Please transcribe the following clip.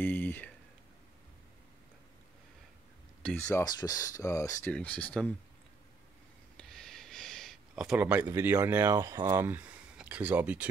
Disastrous steering system. I thought I'd make the video now because I'll be too